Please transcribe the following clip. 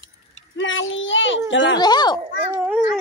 मालिए। चला। दूर रहो।